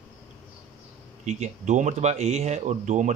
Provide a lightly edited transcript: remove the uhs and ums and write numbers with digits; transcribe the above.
ठीक है, दो मरतबा ए है और दो।